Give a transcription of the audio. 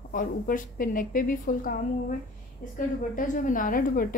और ऊपर फिर नेक पे भी फुल काम हुआ है। इसका दुपट्टा जो बनारा दुपट्टा।